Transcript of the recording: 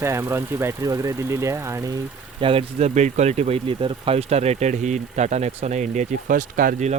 ॲमरॉनची battery वगैरे दिलेली आहे. आणि या गाडीची जर बिल्ड क्वालिटी बघितली तर 5 स्टार रेटेड ही टाटा नेक्सॉन आहे. इंडियाची फर्स्ट कार जिला.